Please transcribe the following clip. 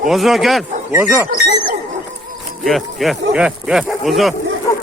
Bozo gel. Bozo. Gel gel gel gel. Bozo.